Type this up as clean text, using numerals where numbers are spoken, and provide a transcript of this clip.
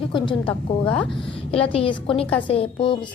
కొంచెం తక్కువగా ఇలా తీసుకుని కాసేపు.